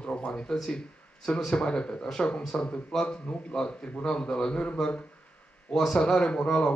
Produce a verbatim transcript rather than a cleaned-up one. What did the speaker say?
Umanității să nu se mai repete. Așa cum s-a întâmplat, nu, la Tribunalul de la Nuremberg, o asanare morală a